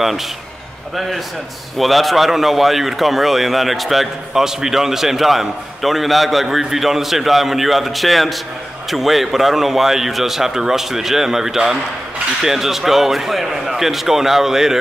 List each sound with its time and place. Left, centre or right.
0.9 s a man's voice: centre